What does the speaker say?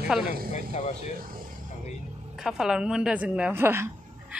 गोनांबाय थाबासो थांहोयो। खाफालानो मोनदा जोंनाबा।